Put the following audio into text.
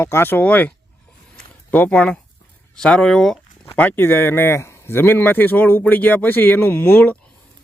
કાસો હોય તો પણ સારો એવો પાકી જાય અને જમીનમાંથી છોડ ઉપડી ગયા પછી એનું મૂળ.